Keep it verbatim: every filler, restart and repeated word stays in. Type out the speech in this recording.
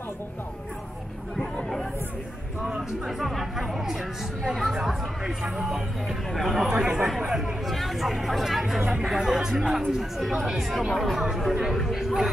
呃，基本上啊，开封前室内医疗可以参观。